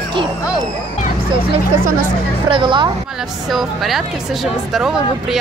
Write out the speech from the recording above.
Все, Сонечка все нас провела. Нормально, все в порядке, все живы, здоровы. Вы приехали.